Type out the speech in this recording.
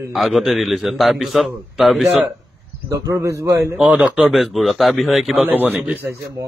আগতে ৰিলিজ হৈছে। তাৰপিছত ডক্টৰ বেজবৰুৱা আহিলে। অ, ডক্টৰ বেজবৰুৱা, তাৰ বিষয়ে কিবা ক'ব নেকি? চাইছে।